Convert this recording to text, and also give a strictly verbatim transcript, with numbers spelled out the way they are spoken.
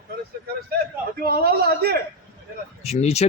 Şimdi içeri.